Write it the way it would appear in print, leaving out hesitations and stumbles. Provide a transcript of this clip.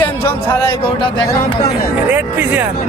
Tension ছাড়া এই গরুটা দেখা। Red Friesian.